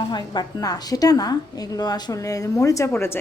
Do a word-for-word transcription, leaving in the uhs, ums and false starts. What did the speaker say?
হয়, বাট না, সেটা না, এগুলো আসলে মরিচা পড়ে যায়।